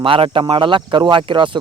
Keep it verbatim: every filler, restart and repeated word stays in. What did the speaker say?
ಮಾರಾಟ ಮಾಡಲ್ಲ. ಕರು ಹಾಕಿರೋ ಹಸು.